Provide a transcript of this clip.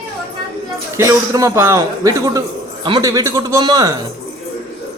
கீழே கொடுத்துருமா பாவம். வீட்டுக்கு கூட்டு அம்மாட்டி, வீட்டுக்கு கூட்டு போமா.